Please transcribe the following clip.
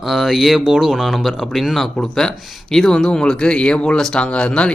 A board 1ஆம் number அப்படின்னு நான் கொடுப்பேன். இது வந்து உங்களுக்கு ஏ போர்டில் ஸ்ட்ராங்காக இருந்தால்.